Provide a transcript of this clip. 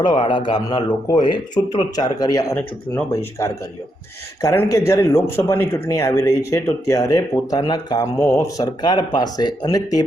ગામના લોકોએ સૂત્રોચ્ચાર કર્યા અને ચૂંટણીનો બહિષ્કાર કર્યો, કારણ કે જ્યારે લોકસભાની ચૂંટણી આવી રહી છે તો ત્યારે પોતાના કામો સરકાર પાસે અને તે